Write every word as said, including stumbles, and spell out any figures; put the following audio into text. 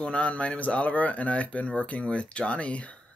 Going on? My name is Oliver and I've been working with Johnny.